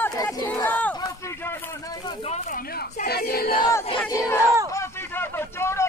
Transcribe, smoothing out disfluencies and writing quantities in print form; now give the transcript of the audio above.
ချက်ချင်းလွှတ်။ ဖမ်းဆီးထားသော နိုင်ငံခေါင်းဆောင်များ ချက်ချင်းလွှတ်၊ ချက်ချင်းလွှတ်။ ဖမ်းဆီးထားသော ကျောင်းသား